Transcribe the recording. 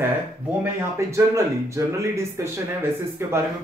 है वो मैं यहाँ पे जनरली डिस्कशन है, वैसे इसके बारे में।